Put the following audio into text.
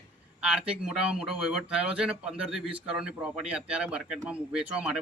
આર્થિક મોટામાં મોટો વહીવટ થયેલો છે અને 15થી 20 કરોડની પ્રોપર્ટી અત્યારે માર્કેટમાં વેચવા માટે.